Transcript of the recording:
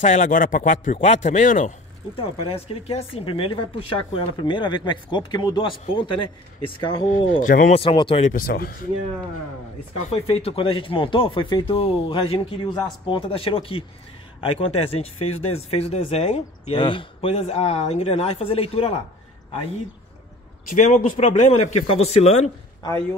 Ela agora pra 4x4 também ou não? Então, parece que ele quer assim. Primeiro ele vai puxar com ela primeiro, vai ver como é que ficou, porque mudou as pontas, né? Esse carro... Já vou mostrar o motor ali, pessoal. Esse carro foi feito, quando a gente montou, foi feito... O Ragino queria usar as pontas da Cherokee. Aí acontece, a gente fez o desenho e aí pôs a engrenagem fazer leitura lá. Aí tivemos alguns problemas, né? Porque ficava oscilando. Aí